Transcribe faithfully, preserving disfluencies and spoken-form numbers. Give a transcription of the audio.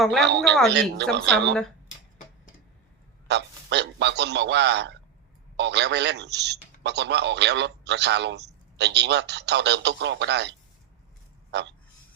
อกแล้วมันก็ออกอีกซ้ำๆนะ ครับไม่บางคนบอกว่า ออกแล้วไม่เล่น บางคนว่าออกแล้วลดราคาลง แต่จริงๆว่าเท่าเดิมทุกรอบก็ได้ ครับ